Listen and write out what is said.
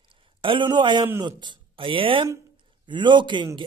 قال له: no, I am not. I am looking.